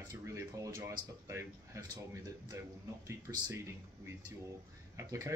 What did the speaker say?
Have to really apologise, but they have told me that they will not be proceeding with your application.